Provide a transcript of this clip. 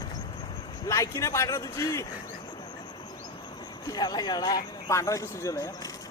लायकी नाही पांढरा तुझी. याला याला. पांढरा इथं सुजल आहे.